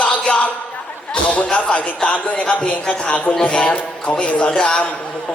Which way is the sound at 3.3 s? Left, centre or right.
Left.